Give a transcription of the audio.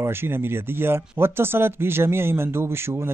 ميلادية، واتصلت بجميع مندوب الشؤون.